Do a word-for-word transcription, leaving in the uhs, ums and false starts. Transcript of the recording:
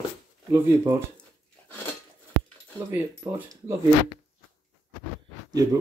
Love you, bud. Love you, bud. Love you. Yeah, but